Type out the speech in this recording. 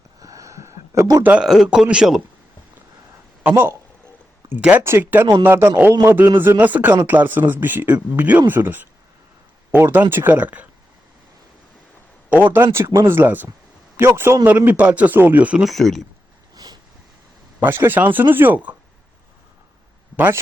Burada konuşalım. Ama gerçekten onlardan olmadığınızı nasıl kanıtlarsınız bir şey, biliyor musunuz? Oradan çıkarak. Oradan çıkmanız lazım. Yoksa onların bir parçası oluyorsunuz söyleyeyim. Başka şansınız yok. Başka